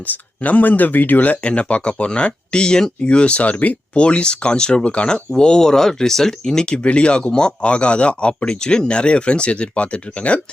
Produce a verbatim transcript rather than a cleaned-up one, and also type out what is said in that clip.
நம்ம இந்த வீடியோவில் என்ன பார்க்க போறோம்னா, TN USRB police கான்ஸ்டபிளுக்கான overall result இன்னைக்கு வெளியாகுமா ஆகாதா அப்படின்னு சொல்லி நிறைய ஃப்ரெண்ட்ஸ் எதிர்பார்த்துட்டு இருக்காங்க.